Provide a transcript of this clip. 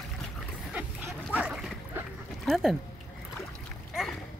What? Nothing.